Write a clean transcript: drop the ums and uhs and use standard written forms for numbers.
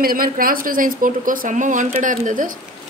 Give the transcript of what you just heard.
இது மாதிரி cross designs போட்டிருக்கோம். செம்ம வாண்டடாக இருந்தது.